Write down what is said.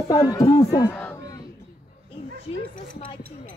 Tla nthusa. In Jesus' mighty name.